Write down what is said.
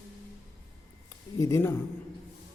ಈ ದಿನ.